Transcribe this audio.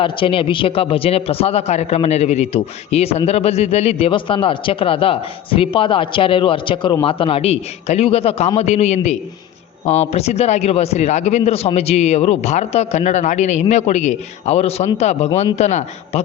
ಅರ್ಚನೆ, ಅಭಿಷೇಕ, ಭಜನೆ, ಪ್ರಸಾದ ಕಾರ್ಯಕ್ರಮ ನೆರವೇರಿತು. ಈ ಸಂದರ್ಭದಲ್ಲಿ ದೇವಸ್ಥಾನದ ಅರ್ಚಕರಾದ ಶ್ರೀಪಾದ ಆಚಾರ್ಯರು, ಅರ್ಚಕರು ಮಾತನಾಡಿ, ಕಲಿಯುಗದ ಕಾಮಧೇನು ಎಂದೇ ಪ್ರಸಿದ್ಧರಾಗಿರುವ ಶ್ರೀ ರಾಘವೇಂದ್ರ ಸ್ವಾಮೀಜಿಯವರು ಭಾರತ ಕನ್ನಡ ನಾಡಿನ ಹೆಮ್ಮೆಯ ಕೊಡುಗೆ. ಅವರು ಸ್ವಂತ ಭಗವಂತನ.